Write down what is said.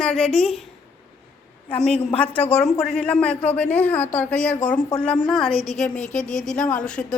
Ready. আমি ভাতটা গরম করে নিলাম মাইক্রোওভেনে, আর তরকারি আর গরম করলাম না। আর এইদিকে মেয়েকে দিয়ে দিলাম আলু সিদ্ধ।